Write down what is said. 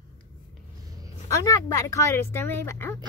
I'm not about to call it a exterminator, but I